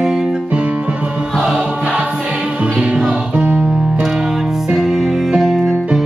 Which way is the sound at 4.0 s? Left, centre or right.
Centre.